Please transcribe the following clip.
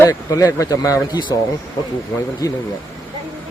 ตอนแรกว่าจะมาวันที่2เพราะถูกหวยวันที่1เนี่ย